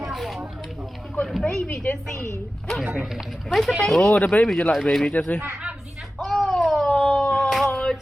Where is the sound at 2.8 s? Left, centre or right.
Centre.